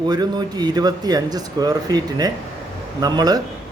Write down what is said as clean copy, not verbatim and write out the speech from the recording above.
125 square ഫീറ്റിനെ നമ്മൾ